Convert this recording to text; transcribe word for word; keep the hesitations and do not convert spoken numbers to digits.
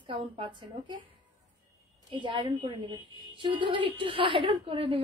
Discount পাচ্ছেন। ওকে, এই যে আয়রন করে নেবেন, শুধু একটু আয়রন করে নেবেন।